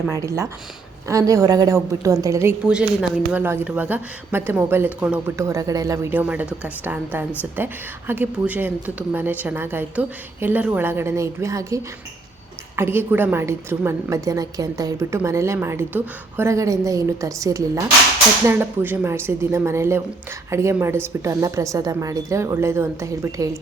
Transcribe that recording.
ಮಾಡಿಲ್ಲ. ಅಂದರೆ ಹೊರಗಡೆ ಹೋಗ್ಬಿಟ್ಟು ಅಂತ ಹೇಳಿದ್ರೆ, ಈ ಪೂಜೆಯಲ್ಲಿ ನಾವು ಇನ್ವಾಲ್ವ್ ಆಗಿರುವಾಗ ಮತ್ತೆ ಮೊಬೈಲ್ ಎತ್ಕೊಂಡು ಹೋಗ್ಬಿಟ್ಟು ಹೊರಗಡೆ ಎಲ್ಲ ವೀಡಿಯೋ ಮಾಡೋದು ಕಷ್ಟ ಅಂತ ಅನಿಸುತ್ತೆ. ಹಾಗೆ ಪೂಜೆ ಅಂತೂ ತುಂಬಾ ಚೆನ್ನಾಗಾಯಿತು. ಎಲ್ಲರೂ ಒಳಗಡೆನೇ ಇದ್ವಿ. ಹಾಗೆ ಅಡುಗೆ ಕೂಡ ಮಾಡಿದರು ಮಧ್ಯಾಹ್ನಕ್ಕೆ ಅಂತ ಹೇಳ್ಬಿಟ್ಟು ಮನೆಯಲ್ಲೇ ಮಾಡಿದ್ದು, ಹೊರಗಡೆಯಿಂದ ಏನೂ ತರಿಸಿರಲಿಲ್ಲ. ಸತ್ಯನಾರಾಯಣ ಪೂಜೆ ಮಾಡಿಸಿದ ದಿನ ಮನೆಯಲ್ಲೇ ಅಡುಗೆ ಮಾಡಿಸ್ಬಿಟ್ಟು ಅನ್ನ ಪ್ರಸಾದ ಮಾಡಿದರೆ ಒಳ್ಳೆಯದು ಅಂತ ಹೇಳ್ಬಿಟ್ಟು.